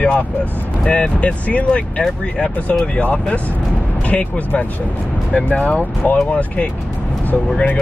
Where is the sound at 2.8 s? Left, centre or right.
Left.